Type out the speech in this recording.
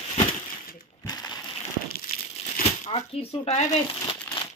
आखिर सूट आया बस।